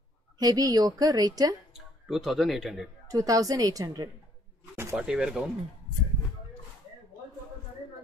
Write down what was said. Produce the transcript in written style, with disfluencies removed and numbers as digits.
Heavy yoke, rate? 2800. 2800. Party wear gown.